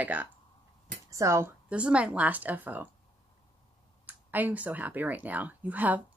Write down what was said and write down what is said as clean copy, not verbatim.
I got. So this is my last FO. I'm so happy right now. You have